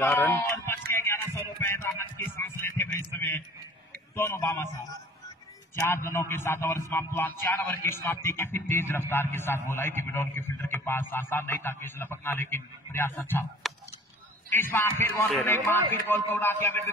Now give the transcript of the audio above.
4 run. और बच गए 1100 रुपए। राहत की सांस लेते हुए इस समय दोनों बाबा साहब। 4 रनों के साथ ओवर समाप्त हुआ। 4 ओवर की समाप्ति की फिर तेज रफ्तार के साथ बॉल आई थी मिडऑन के फील्डर के पास, आसान नहीं था केस लपकना, लेकिन प्रयास अच्छा। इस बार फिर बॉल, एक बार फिर बॉल को उड़ा दिया।